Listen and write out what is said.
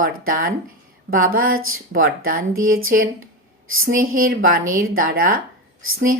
বরদান। বাবা আজ বরদান দিয়েছেন স্নেহের বাণীর দ্বারা স্নেহ।